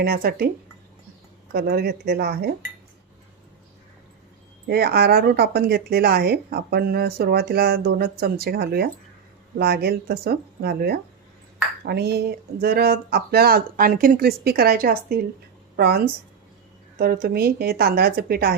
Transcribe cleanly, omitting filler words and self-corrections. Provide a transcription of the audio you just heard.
येण्यासाठी कलर घेतलेला आहे. हे आरारूट आपण घेतलेलं आहे. आपण सुरुवातीला 2च चमचे घालूया, लागेल तसं घालूया. आणि जर आपल्याला आणखीन क्रिस्पी करायचे असतील प्रॉन्स तर तुम्ही हे तांदळाचं पीठ आहे.